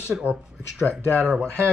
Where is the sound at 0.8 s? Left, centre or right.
Left.